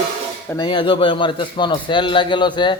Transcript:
અને અહીંયા જો ભાઈ, અમારે ચશ્માનો સેલ લાગેલો છે.